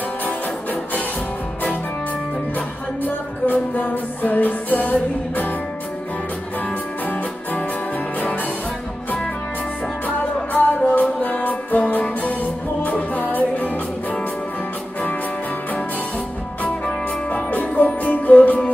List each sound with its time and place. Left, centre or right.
3.0 s music: left
10.0 s music: left
17.3 s music: left